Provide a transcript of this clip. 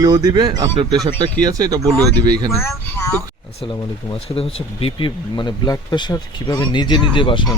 বলেও দিবে আপনার প্রেশারটা কি আছে, এটা বলেও দিবে এখানে। তো আসসালামু আলাইকুম। আজকে দেখা হচ্ছে বিপি মানে ব্লাড প্রেশার কিভাবে নিজে নিজে বাসায়।